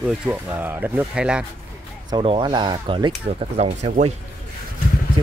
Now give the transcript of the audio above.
Ưa chuộng ở đất nước Thái Lan. Sau đó là Click rồi các dòng xe quay. Chiếc.